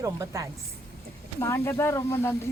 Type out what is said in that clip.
ரொம்ப thanks. நாங்க தான் ரொம்ப நன்றி.